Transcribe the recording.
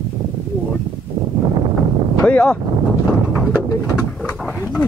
可以啊。